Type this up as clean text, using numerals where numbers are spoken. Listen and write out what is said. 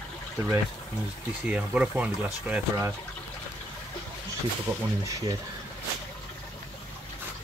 The red, and there's this here. I've got to find a glass scraper out. See if I've got one in the shed.